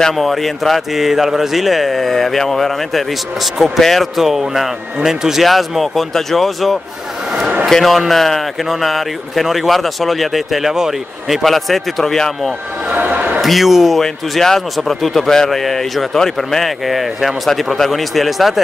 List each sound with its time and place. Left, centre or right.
0.1 s a man's voice: centre
12.9 s a sound: right
13.4 s a man's voice: centre